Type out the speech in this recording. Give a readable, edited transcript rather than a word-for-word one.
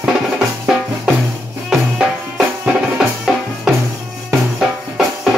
(no speech)